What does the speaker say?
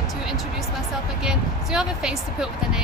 To introduce myself again, so you have a face to put with a name.